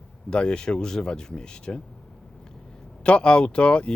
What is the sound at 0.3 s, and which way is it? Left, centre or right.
Speech, centre.